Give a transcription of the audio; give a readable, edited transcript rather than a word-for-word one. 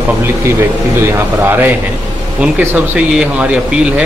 Public के व्यक्ति जो यहाँ पर आ रहे हैं उनके सबसे ये हमारी अपील है।